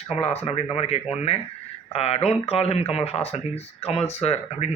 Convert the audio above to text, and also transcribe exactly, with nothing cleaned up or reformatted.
Kamal Haasan அப்படின்ற மாதிரி கேட்கும். உடனே "Don't call him Kamal Haasan, he's Kamal sir" அப்படின்னு.